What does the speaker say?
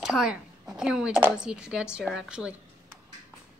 Tiring. I can't wait till the teacher gets here, actually.